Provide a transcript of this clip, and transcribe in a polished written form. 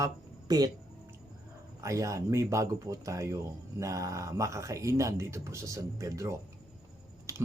Pit, ayan, may bago po tayo na makakainan dito po sa San Pedro.